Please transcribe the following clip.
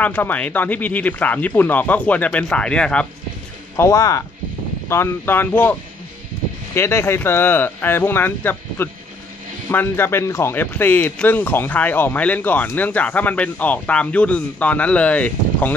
ามสมัยตอนที่ BT 13ญี่ปุ่นออกก็ควรจะเป็นสายเนี่ยครับ เพราะว่า ตอนพวก เกตได้ไคเซอร์ไอ้พวกนั้นจะสุด มันจะเป็นของ FC ซึ่งของไทยออกมาให้เล่นก่อน เนื่องจากถ้ามันเป็นออกตามยุ่นตอนนั้นเลยของ